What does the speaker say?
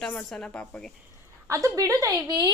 ಊಟ ಮಾಡ್ಸೋಣ ಪಾಪಗೆ. ಅದು ಬಿಡು ದೈವಿ.